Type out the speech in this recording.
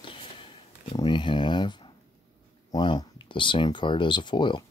Then we have, wow, the same card as a foil.